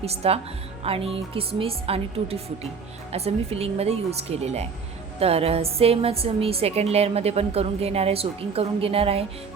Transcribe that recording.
पिस्ता आणि किसमिस आणि टुटी फुटी असं मी फिलिंगमध्ये यूज केलेलं आहे. तर सेमच मी सेकंड लेअरमध्ये पण करून घेणार आहे, सोकिंग करून घेणार आहे.